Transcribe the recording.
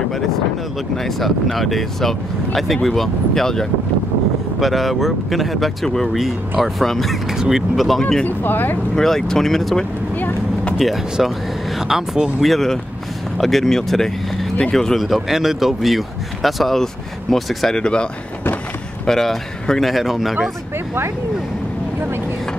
But it's starting to look nice out nowadays, so I think we will. Yeah, I'll drive. But we're gonna head back to where we are from because we belong here. Not too far. We're like 20 minutes away. Yeah. Yeah, so I'm full. We had a good meal today. I think it was really dope and a dope view. That's what I was most excited about. But we're gonna head home now, guys. I was like, babe, why do you have my keys?